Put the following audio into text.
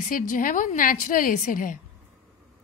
Acid जो है वो नेचुरल एसिड है।